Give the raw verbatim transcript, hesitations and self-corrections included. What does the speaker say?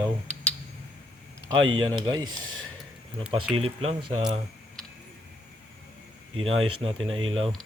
Ay, yan na guys. Ano, pasilip lang sa inayos natin na ilaw.